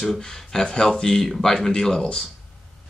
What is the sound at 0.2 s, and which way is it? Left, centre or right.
Speech, centre.